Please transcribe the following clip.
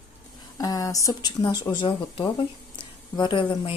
Супчик наш уже готовий. Варили ми.